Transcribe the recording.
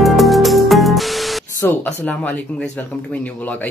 So, Assalamu alaikum guys, welcome to my new vlog. I